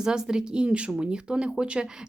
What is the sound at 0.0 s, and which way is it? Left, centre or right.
Speech, centre.